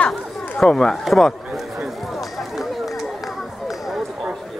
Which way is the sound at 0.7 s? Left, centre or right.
Centre.